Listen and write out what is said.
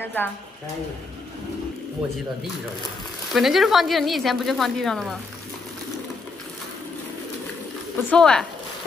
样子啊？墨迹到地上了。本来就是放地上，你以前不就放地上了吗？不错哎。